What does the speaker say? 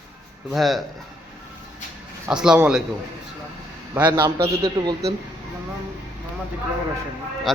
তো ভাইয়া আসসালামু আলাইকুম। ভাইয়ের নামটা যদি একটু বলতেন। আমার নাম মোহাম্মদ ইকরামুল হোসেন।